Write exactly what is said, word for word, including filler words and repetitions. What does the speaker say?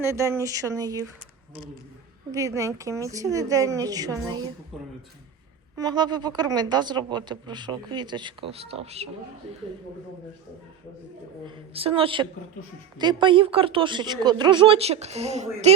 День нічого не їв. Бідненький мій, цілий день нічого не їв. Покормити. Могла би покормити, да, з роботи прийшов, квіточка уставша. Синочок, Картошечку. Ти поїв картошечку, дружочок. Ти.